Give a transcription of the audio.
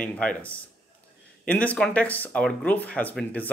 Virus. In this context, our group has been